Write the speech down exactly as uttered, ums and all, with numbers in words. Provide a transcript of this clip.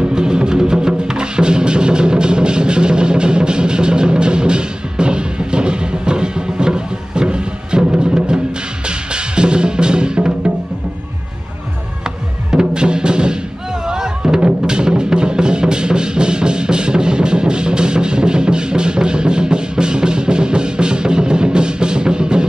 (no speech)